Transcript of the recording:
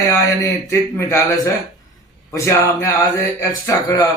આ એની ટ્રીટમેન્ટ હાલે છે. પછી આ મેં આજે એક્સ્ટ્રા.